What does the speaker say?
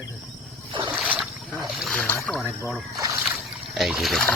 অনেক বড়। এই যে দেখুন।